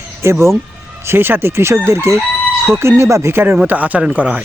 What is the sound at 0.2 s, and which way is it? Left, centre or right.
Speech, right.